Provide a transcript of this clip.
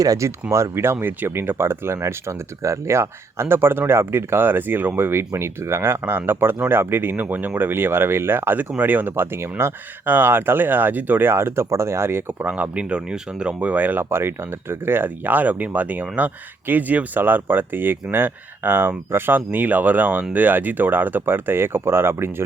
அஜித் குமார் விடாமுயற்சி அப்படின்ற படத்தில் நடிச்சிட்டு வந்துட்டு இருக்காரு இல்லையா? அந்த படத்தினுடைய அப்டேட்டுக்காக ரசிகர்கள் ரொம்ப வெயிட் பண்ணிட்டு இருக்காங்க. ஆனால் அந்த படத்தினுடைய அப்டேட் இன்னும் கொஞ்சம் கூட வெளியே வரவே இல்லை. அதுக்கு முன்னாடியே வந்து பார்த்தீங்க அப்படின்னா தலை அஜித்தோடைய அடுத்த படத்தை யார் இயக்க போகிறாங்க அப்படின்ற ஒரு நியூஸ் வந்து ரொம்ப வைரலாக பரவிட்டு வந்துட்டு இருக்குது. அது யார் அப்படின்னு பார்த்தீங்க அப்படின்னா கேஜிஎஃப் சலார் படத்தை இயக்குன பிரசாந்த் நீல் அவர் தான் வந்து அஜித்தோட அடுத்த படத்தை இயக்க போகிறார் அப்படின்னு சொல்லி.